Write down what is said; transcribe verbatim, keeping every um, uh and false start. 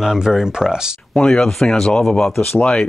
I'm very impressed. One of the other things I love about this light